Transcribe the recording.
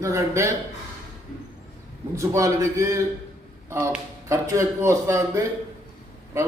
ఎందుకంటే మున్సిపాలిటీకి ఖర్చు ఎక్కువ వస్తుంది.